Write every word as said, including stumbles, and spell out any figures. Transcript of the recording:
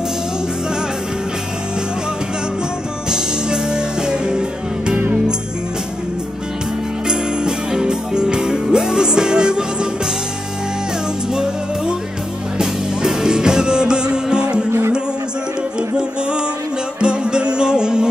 Side of that woman, yeah. Well, the city was a man's world. Never been on the wrong side of a woman, never been on the